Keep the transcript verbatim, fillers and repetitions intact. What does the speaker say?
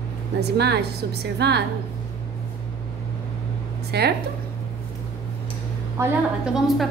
Nas imagens, observaram? Certo? Olha lá, então vamos para